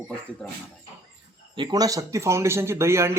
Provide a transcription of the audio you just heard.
उपस्थित राहणार आहे. एकूणच शक्ती फाउंडेशनची दहीहंडी.